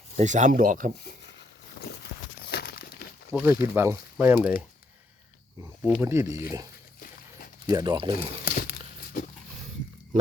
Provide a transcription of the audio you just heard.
ได้สามดอกครับ บ่เคยผิดหวัง มายามใด ปูเพิ่นดีดีอยู่นี่ เหียดอกหนึ่ง